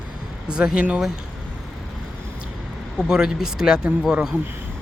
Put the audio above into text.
Загинули у боротьбі з клятим ворогом.